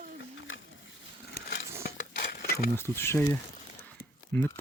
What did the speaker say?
Що в нас тут ще є?